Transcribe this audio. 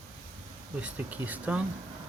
Ось такий стан.